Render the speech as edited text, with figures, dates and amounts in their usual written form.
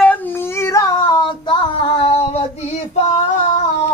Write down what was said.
मीरा का वजीफा।